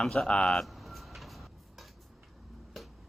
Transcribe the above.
ำสะอาด